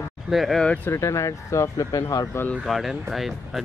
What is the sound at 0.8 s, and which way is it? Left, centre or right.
Speech, left.